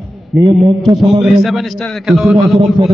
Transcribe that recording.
ᱱᱤᱭᱟᱹ ᱢᱚᱧᱪᱚ ᱥᱟᱢᱟᱝ ᱨᱮ ᱦᱩᱜᱽᱞᱤ 7 ᱥᱴᱟᱨ ᱠᱷᱮᱞᱳᱰ ᱵᱷᱟᱞᱚ ᱜᱳᱞ।